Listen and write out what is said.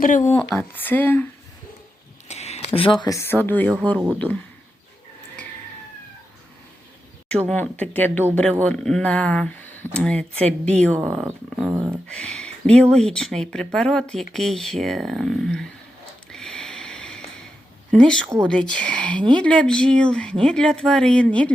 Добриво, а це захист саду і огороду. Чому таке добриво на це біологічний препарат, який не шкодить ні для бджіл, ні для тварин, ні для